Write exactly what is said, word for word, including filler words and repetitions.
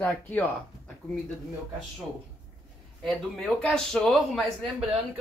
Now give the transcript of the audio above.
Tá aqui, ó, a comida do meu cachorro. É do meu cachorro, mas lembrando que